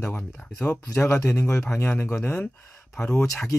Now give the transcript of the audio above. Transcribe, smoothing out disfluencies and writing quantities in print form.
합니다. 그래서 부자가 되는 걸 방해하는 거는 바로 자기